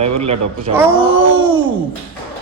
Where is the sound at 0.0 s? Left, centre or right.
Right.